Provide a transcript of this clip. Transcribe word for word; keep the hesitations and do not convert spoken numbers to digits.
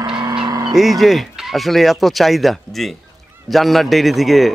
এই যে আসলে এত চাহিদা জি জান্নাত ডেইরি থেকে।